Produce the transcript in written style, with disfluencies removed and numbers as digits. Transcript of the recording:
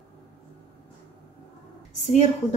Сверху.